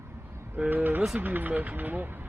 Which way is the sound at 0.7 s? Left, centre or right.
Right.